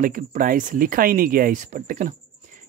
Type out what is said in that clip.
लेकिन प्राइस लिखा ही नहीं गया इस पर, ठीक है ना।